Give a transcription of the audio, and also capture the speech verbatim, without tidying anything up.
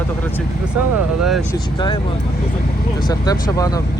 Багато гравців підписали, але ще чекаємо. Ось Артем Шабанов.